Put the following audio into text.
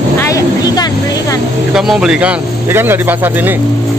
Ayo, ikan, beli ikan. Kita mau beli ikan. Ikan nggak di pasar sini?